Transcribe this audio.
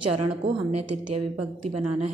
चरण को हमने तृतीय विभक्ति बनाना है।